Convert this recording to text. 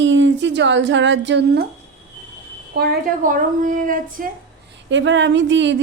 নিয়েছি জল ঝরার জন্য। কড়াইটা গরম হয়ে গেছে। এবার আমি দিয়ে